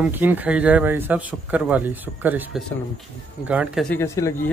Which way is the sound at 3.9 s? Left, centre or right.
Centre.